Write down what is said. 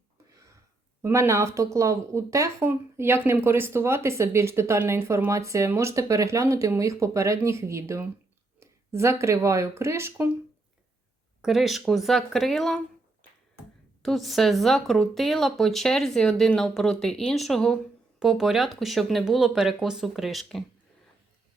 У мене автоклав Утехо. Як ним користуватися, більш детальна інформація можете переглянути в моїх попередніх відео. Закриваю кришку. Кришку закрила. Тут все закрутила по черзі один навпроти іншого, по порядку, щоб не було перекосу кришки.